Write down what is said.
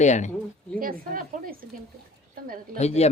ભજીયા.